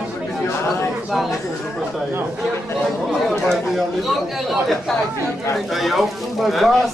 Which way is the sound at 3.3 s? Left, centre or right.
Centre.